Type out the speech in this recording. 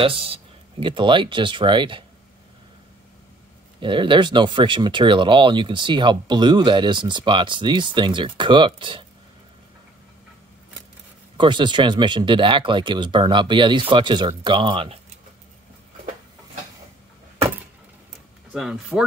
This, get the light just right. Yeah, there's no friction material at all, and you can see how blue that is in spots. These things are cooked. Of course, this transmission did act like it was burned up, but yeah, these clutches are gone. So unfortunately,